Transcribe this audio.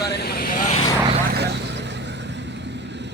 ద్వారానే మన పొలాలకు వాటర్ వెళ్తుంది.